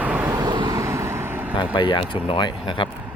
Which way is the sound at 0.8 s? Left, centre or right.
Right.